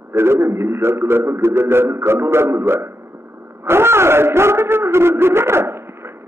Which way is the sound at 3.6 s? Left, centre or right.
Right.